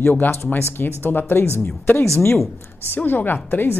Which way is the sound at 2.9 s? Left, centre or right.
Left.